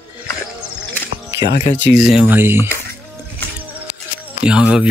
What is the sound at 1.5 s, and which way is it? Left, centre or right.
Speech, left.